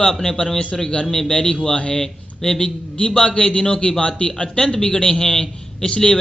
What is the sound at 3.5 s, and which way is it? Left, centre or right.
Speech, left.